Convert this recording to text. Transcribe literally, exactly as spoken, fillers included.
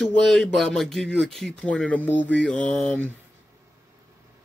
Away, but I'm gonna give you a key point in the movie. Um.